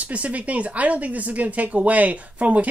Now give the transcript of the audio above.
Specific things. I don't think this is going to take away from what